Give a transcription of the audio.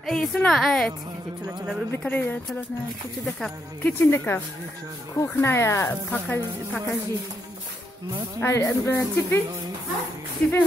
এই শোনো, ঠিক আছে, চলো চলো, ভিতরে চলো, কিছু দেখাও, কিচেন দেখাও, কুখনায়া покажи। আর টিফিন।